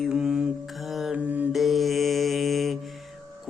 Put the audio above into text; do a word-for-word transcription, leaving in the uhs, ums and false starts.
കണ്ടേ.